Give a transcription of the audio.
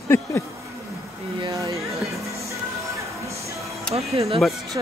Yeah. Okay, let's check.